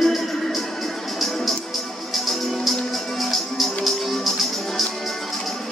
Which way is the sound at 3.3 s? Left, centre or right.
Centre.